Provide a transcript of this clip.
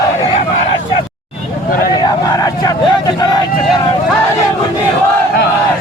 या महाराष्ट्रात करायचं.